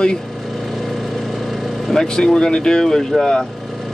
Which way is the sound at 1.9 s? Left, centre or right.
Centre.